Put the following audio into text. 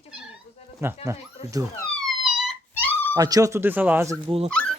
На, йду. А чого туди залазить було?